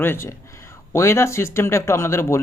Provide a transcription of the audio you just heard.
রয়েছে। ওয়েদার সিস্টেমটা একটু আপনাদের বলি।